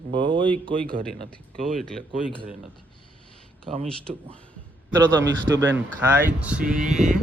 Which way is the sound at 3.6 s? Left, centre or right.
Right.